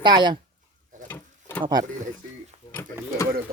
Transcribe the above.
ต้ายัง ข้าวผัด พอดีเลยซื้อ